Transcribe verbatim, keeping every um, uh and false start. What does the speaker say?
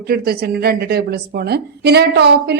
എടുത്ത് വെച്ചിട്ടുണ്ട്, രണ്ട് ടേബിൾ സ്പൂണ്. പിന്നെ ടോപ്പിൽ.